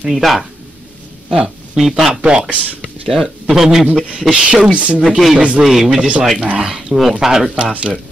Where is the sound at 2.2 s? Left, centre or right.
Right.